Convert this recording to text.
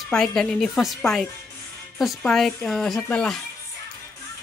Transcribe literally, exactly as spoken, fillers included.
Spike dan ini first spike. First spike uh, setelah.